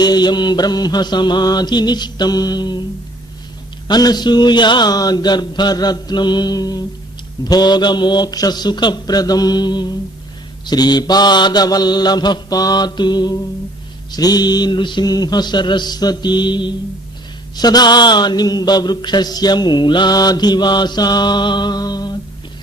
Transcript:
Brahma సమాధినిష్టం Anasuya గర్భరత్నం భోగమోక్ష సుఖప్రదం Sripada Vallabha Paathu Shri Nrusimha Saraswati Sada నింబవృక్షస్య మూలాధివాసాత్.